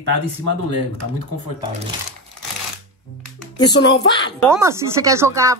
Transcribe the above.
Deitado em cima do Lego, tá muito confortável. Isso não vale? Como assim você quer jogar?